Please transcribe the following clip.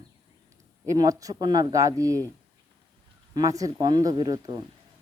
এই মৎস্যকন্যার গা দিয়ে মাছের গন্ধ বেরোতো।